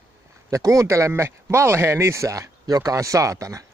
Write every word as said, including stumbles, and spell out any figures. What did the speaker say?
Ja kuuntelemme valheen isää, joka on saatana.